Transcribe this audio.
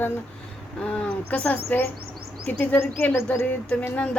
कारण कसं असते, किती जरी केलं तरी तुम्ही नंदा.